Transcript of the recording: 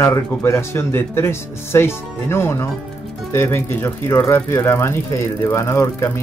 Una recuperación de 3, 6 en 1. Ustedes ven que yo giro rápido la manija y el devanador camina.